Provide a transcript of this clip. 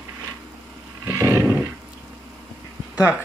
Так.